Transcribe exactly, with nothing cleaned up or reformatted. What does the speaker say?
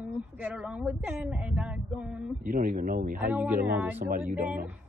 Get along with them, and I don't. You don't even know me. How you get I don't wanna argue along with somebody you don't with them. know?